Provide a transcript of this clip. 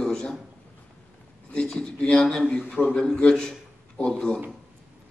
Hocam. Dedi ki dünyanın en büyük problemi göç olduğunu.